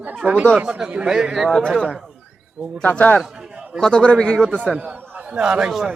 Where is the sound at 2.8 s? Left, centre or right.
Left.